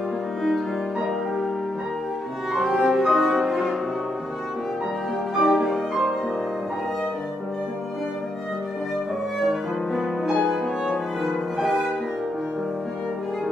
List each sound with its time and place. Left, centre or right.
2.5 s music: centre
5.3 s music: centre
10.5 s music: centre